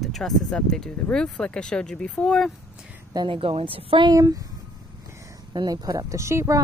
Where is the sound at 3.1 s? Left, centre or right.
Right.